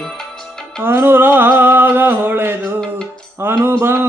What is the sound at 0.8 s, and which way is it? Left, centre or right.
Music, right.